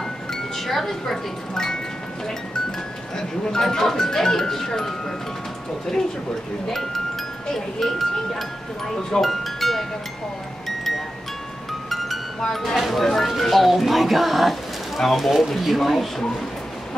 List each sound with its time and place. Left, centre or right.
0.7 s speech: centre
1.5 s speech: left
3.7 s speech: centre
7.8 s speech: centre
9.2 s speech: centre
11.9 s music: centre
12.7 s speech: centre
13.0 s speech: centre